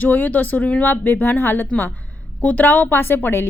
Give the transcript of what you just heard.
જોયું તો સુરવીમા બેભાન હાલતમાં કૂતરાઓ પાસે પડેલી.